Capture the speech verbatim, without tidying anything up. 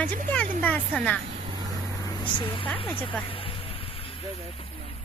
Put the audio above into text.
Mı geldim ben sana? Bir şey yapar mı acaba?